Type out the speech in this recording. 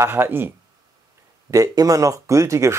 AHI. Der immer noch gültige.